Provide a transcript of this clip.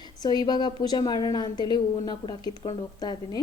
So ಇವಾಗ ಪೂಜೆ ಮಾಡೋಣ ಅಂತೇಳಿ ಹೂವನ್ನ ಕೂಡ ಕಿತ್ಕೊಂಡು ಹೋಗ್ತಾ ಇದ್ದೀನಿ.